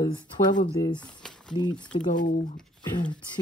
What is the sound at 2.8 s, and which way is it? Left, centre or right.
Speech, centre.